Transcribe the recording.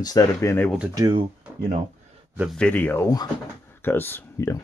Instead of being able to do, you know, the video, because, you know,